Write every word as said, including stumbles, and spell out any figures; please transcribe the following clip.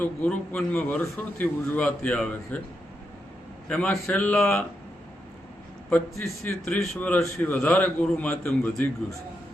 ગુરુ પૂર્ણિમા વર્ષોથી ઉજવાતી આવે છે. એમાં છેલ્લા પચીસથી ત્રીસ વર્ષથી વધારે ગુરુ માધ્યમ વધી ગયું છે.